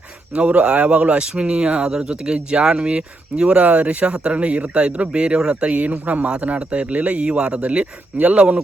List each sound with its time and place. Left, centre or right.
0.3 s a man's voice: centre